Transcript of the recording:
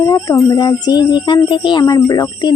তোমরা যে যেখান থেকেই আমার ব্লগটি।